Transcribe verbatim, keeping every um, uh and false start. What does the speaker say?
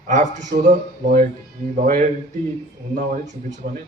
I have to show the loyalty. Me loyalty ఉన్నామని చూపించమని.